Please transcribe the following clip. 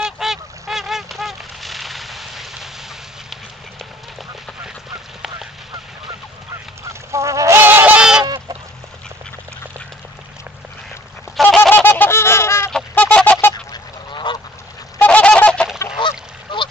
(no speech)